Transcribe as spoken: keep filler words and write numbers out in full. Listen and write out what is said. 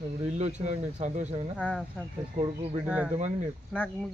ఇప్పుడు ఇల్లు వచ్చినాక మీకు సంతోషమేనా? ఆ, సంతోషం. మీ కొడుకు బిడ్డలు ఎంతమంది మీకు? నాకు.